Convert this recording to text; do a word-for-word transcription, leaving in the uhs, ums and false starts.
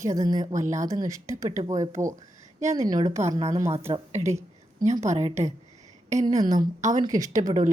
എനിക്കതങ്ങ് വല്ലാതങ്ങ് ഇഷ്ടപ്പെട്ടു പോയപ്പോൾ ഞാൻ നിന്നോട് പറഞ്ഞാന്ന് മാത്രം. എടി, ഞാൻ പറയട്ടെ, എന്നൊന്നും അവനക്ക് ഇഷ്ടപ്പെടില്ല.